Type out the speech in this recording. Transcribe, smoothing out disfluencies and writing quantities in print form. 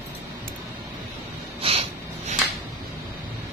(no speech)